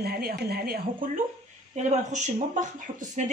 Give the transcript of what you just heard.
اللي هقليه اهو كله. يلا بقى نخش المطبخ نحط الصينية دي.